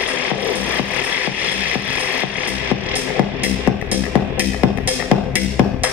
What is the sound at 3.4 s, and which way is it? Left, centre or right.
Music, right.